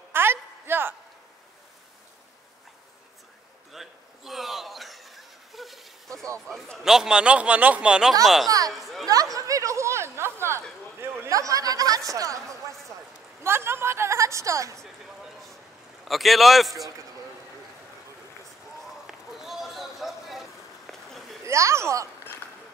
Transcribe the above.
Ein, ja. 1, 2, 3. Pass auf, alles. Nochmal, nochmal, nochmal, nochmal. Nochmal, nochmal wiederholen, nochmal. Nochmal deinen Handstand. Mach nochmal deinen Handstand. Okay, läuft. Ja, Mann.